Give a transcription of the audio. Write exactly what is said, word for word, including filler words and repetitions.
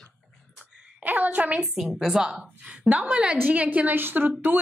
É relativamente simples, ó. Dá uma olhadinha aqui na estrutura.